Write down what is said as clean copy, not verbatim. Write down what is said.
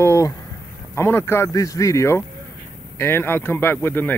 I'm gonna cut this video and I'll come back with the next.